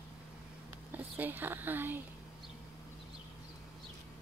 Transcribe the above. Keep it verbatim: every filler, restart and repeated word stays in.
Let's say hi.